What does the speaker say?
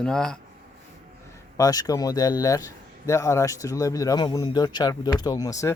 Başka modeller de araştırılabilir ama bunun 4x4 olması.